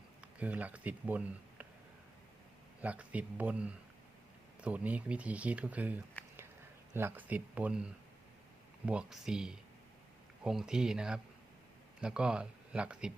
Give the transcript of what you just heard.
คือหลักสิบบน หลักสิบบน สูตรนี้วิธีคิดก็คือ หลักสิบบนบวก4คงที่นะครับ แล้วก็หลักสิบ